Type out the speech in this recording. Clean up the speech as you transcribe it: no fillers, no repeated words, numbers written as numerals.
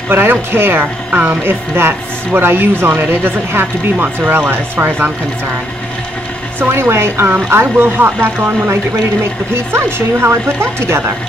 But I don't care if that's what I use on it. It doesn't have to be mozzarella as far as I'm concerned. So anyway, I will hop back on when I get ready to make the pizza and show you how I put that together.